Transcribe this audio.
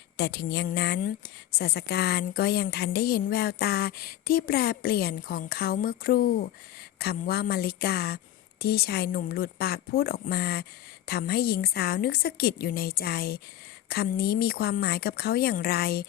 แต่ถึงอย่างนั้นศาสการก็ยังทันได้เห็นแววตาที่แปรเปลี่ยนของเขาเมื่อครู่ คำว่ามัลลิกาที่ชายหนุ่มหลุดปากพูดออกมาทำให้หญิงสาวนึกสะกิดอยู่ในใจ คำนี้มีความหมายกับเขาอย่างไร